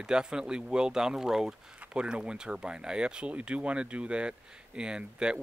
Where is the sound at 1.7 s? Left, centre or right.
Right.